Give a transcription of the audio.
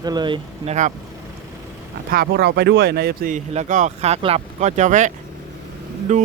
ก็เลยนะครับ พาพวกเราไปด้วยใน FC แล้วก็ขากลับก็จะแวะ ดู